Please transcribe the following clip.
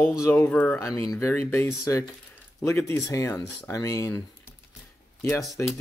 Folds over, I mean, very basic. Look at these hands. I mean, yes, they